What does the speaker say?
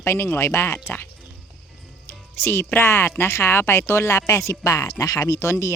ไป100 บาทจ้ะ สีปราดนะคะเอาไปต้นละ 80 บาทนะคะ มีต้นเดียว